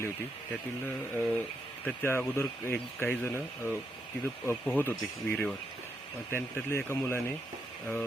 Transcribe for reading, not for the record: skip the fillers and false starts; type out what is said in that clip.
होती. त्यातील त्याच्या अगोदर एक काही जण तिथं पोहत होते विहिरीवर. त्यातल्या एका मुलाने.